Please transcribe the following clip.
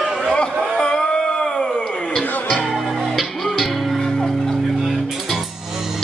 Oh!